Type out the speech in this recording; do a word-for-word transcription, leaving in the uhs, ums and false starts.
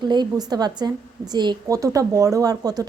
দেখলেই বুঝতে পারছেন যে কতটা বড় আর কতটা।